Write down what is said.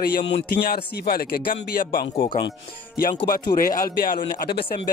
Ye muŋ tiɲaari siifaa le ke Gambia bankoo kaŋ? Yankuba Touray, ali bee ye a loŋ ne ate be sembe.